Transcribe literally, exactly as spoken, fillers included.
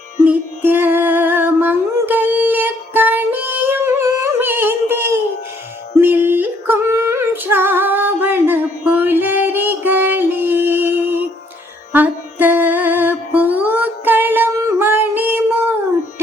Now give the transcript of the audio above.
നിത്യമംഗല്യക്കണിയും ഏന്തി നിൽക്കും ശ്രാവണ പുലരികളെ, അത്ത പൂക്കളം മണിമൂറ്റ.